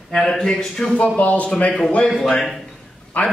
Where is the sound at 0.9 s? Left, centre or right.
Left.